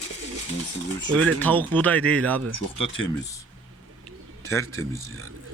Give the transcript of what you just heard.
Ben size bir şey söyleyeyim Öyle tavuk buğday değil abi. Çok da temiz. Tertemiz yani.